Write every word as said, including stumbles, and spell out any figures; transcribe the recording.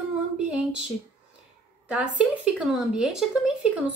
No ambiente, tá? Se ele fica no ambiente, ele também fica no